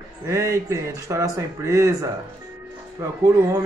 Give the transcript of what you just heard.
Vem, cliente, estourar sua empresa. Procura o homem.